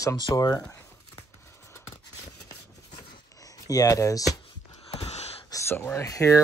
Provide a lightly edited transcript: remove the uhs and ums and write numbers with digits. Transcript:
Some sort. Yeah, it is. So right here